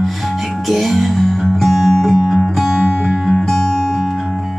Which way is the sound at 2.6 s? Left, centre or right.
Centre.